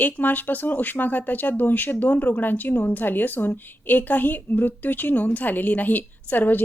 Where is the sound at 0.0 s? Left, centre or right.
Left.